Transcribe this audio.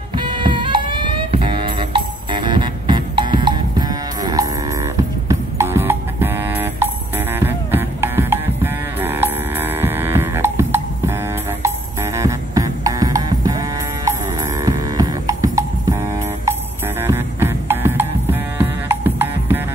(no speech)